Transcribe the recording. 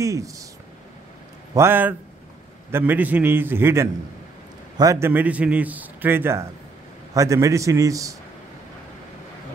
Where the medicine is hidden, where the medicine is treasure, where the medicine is.